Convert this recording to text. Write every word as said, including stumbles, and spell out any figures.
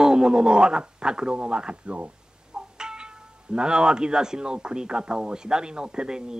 ものの分かった黒駒勝蔵、長脇差しの繰り方を左の手で握。